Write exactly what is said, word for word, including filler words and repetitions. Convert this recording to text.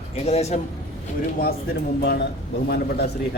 ഏകദേശം ഒരു മാസത്തിന് മുമ്പാണ് ബഹുമാനപ്പെട്ട ശ്രീ.